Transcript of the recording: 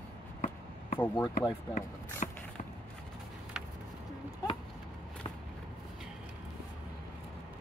For work-life balance. Okay.